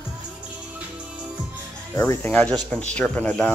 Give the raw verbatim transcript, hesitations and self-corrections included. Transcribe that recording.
Everything. I just been stripping it down.